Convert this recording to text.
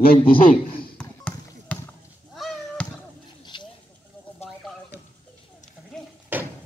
26.